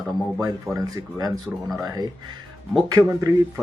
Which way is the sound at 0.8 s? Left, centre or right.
Centre.